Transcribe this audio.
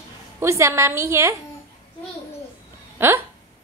Who's the mommy here? Me. Huh?